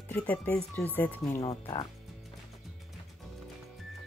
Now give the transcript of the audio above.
35-40 minuta.